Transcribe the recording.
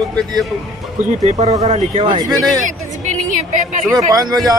पे दिए तो कुछ भी पेपर वगैरह लिखे हुआ है? कुछ भी नहीं है, कुछ भी नहीं है। पेपर सुबह 5 बजे।